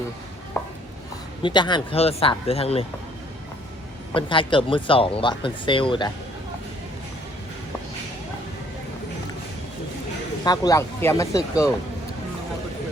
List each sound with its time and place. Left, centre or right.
0.6 s a sound: centre
1.4 s speech: centre
4.1 s speech: centre
10.4 s speech: centre